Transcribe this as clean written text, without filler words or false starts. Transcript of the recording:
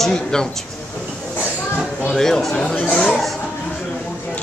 Don't you? What else? Anything else?